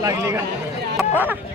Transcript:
लागली का?